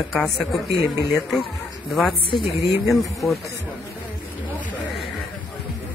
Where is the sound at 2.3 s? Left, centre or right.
Left.